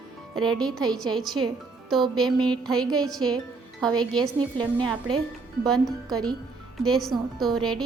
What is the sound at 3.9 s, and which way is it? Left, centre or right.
Speech, centre.